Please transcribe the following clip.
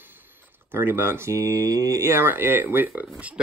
30 bucks. Yeah, right,